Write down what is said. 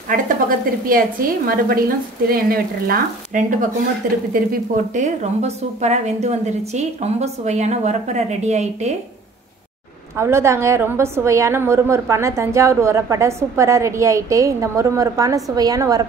அடுத்த பக்கம் திருப்பியாச்சு. மறுபடியும் சுற்றிலும் எண்ணெய் விட்டுடலாம். ரெண்டு பக்கமும் திருப்பி திருப்பி போட்டு ரொம்ப சூப்பராக வெந்து வந்துருச்சு. ரொம்ப சுவையான உரப்படை ரெடி ஆயிட்டு. அவ்வளோதாங்க, ரொம்ப சுவையான மொறுமொறுப்பான தஞ்சாவூர் உரப்படை சூப்பராக ரெடி ஆகிட்டு. இந்த மொறுமொறுப்பான சுவையான உரப்படை.